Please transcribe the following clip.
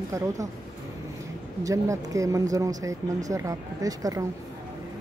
का रोज़ा जन्नत के मंज़रों से एक मंज़र आपको पेश कर रहा हूँ।